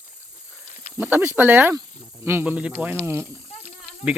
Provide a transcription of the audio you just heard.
Matamis pala yan. Bumili po kayo ng.